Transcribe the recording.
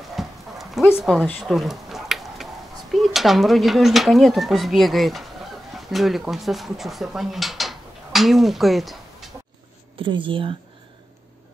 Выспалась, что ли? Спит там, вроде дождика нету, пусть бегает. Лёлик, он соскучился по ней. Мяукает. Друзья.